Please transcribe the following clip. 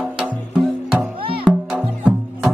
(no speech)